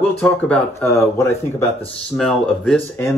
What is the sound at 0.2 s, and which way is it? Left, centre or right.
Speech, centre.